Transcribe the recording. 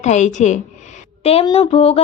થાય છે. તેમનું ભોગ.